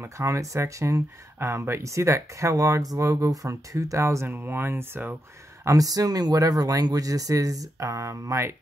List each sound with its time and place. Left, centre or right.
0.0 s speech: right
5.7 s speech: right